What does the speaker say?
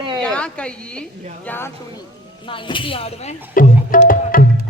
என் கை, என் துணி, நான் இப்படி ஆடுவேன்.